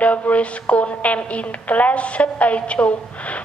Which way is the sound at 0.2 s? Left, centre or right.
Left.